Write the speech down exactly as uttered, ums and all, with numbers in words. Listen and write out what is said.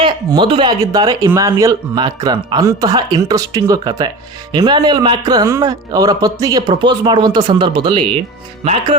ಮದುವೆ ಆಗಿದ್ದಾರೆ Immanuel Macron. ಅಂತಹ ಇಂಟ್ರೆಸ್ಟಿಂಗ್ ಕತೆ. ಇಮ್ಯಾನ್ಯುಯಲ್ ಮ್ಯಾಕ್ರನ್ ಅವರ ಪತ್ನಿಗೆ ಪ್ರಪೋಸ್ ಮಾಡುವಂತ ಸಂದರ್ಭದಲ್ಲಿ ಮ್ಯಾಕ್ರನ್.